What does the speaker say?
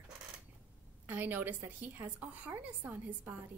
I notice that he has a harness on his body.